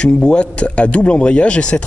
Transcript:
Une boîte à double embrayage et cette